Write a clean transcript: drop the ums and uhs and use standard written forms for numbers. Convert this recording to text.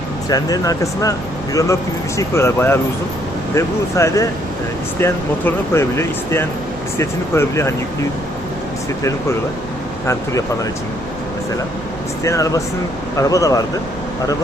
Trenlerin arkasına bir römork gibi bir şey koyuyorlar, bayağı bir uzun. Ve bu sayede isteyen motorunu koyabiliyor, isteyen bisikletini koyabiliyor. Hani yüklü bisikletlerini koyuyorlar. Hem tur yapanlar için mesela. İsteyen arabasının, araba da vardı. Araba.